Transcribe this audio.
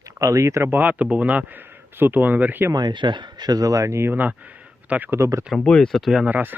Але її треба багато, бо вона суто вон верхи має ще зелені, і вона в тачку добре трамбується, то я нараз.